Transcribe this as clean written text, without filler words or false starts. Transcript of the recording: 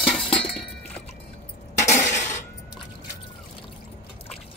(no speech)